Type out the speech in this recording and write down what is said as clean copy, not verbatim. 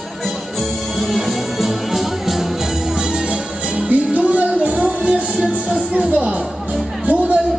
I tunel również się przesuwa. Tunel.